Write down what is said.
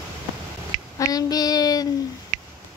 I've been.